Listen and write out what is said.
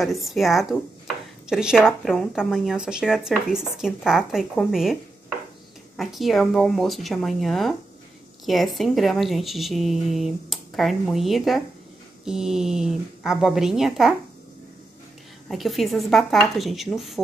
Esfriado. Já deixei ela pronta. Amanhã é só chegar de serviço, esquentar, tá? E comer. Aqui é o meu almoço de amanhã, que é 100 gramas, gente, de carne moída e abobrinha, tá? Aqui eu fiz as batatas, gente, no fogo.